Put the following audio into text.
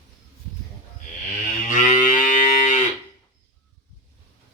(no speech)